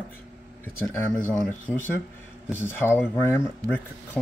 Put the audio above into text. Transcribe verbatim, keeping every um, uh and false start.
It's an Amazon exclusive. This is Hologram Rick.